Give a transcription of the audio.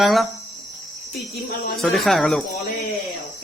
งแล้ว ปี้จิ้มอร่อย สวัสดีค่ะกันลูก พอแล้ว